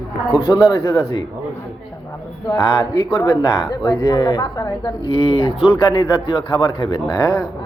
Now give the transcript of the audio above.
খুব সুন্দর হয়েছে চাচি। আর ই করবেন না, ওই যে চুলকানি জাতীয় খাবার খাইবেন না, হ্যাঁ?